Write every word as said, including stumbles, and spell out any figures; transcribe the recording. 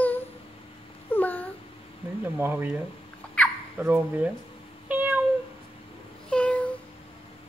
មក នេះច្រមុះវារោមវា។